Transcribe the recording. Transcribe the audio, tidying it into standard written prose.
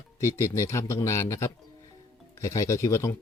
ที่ติดในถ้ำตั้งนานนะครับ ใครๆก็คิดว่าต้อง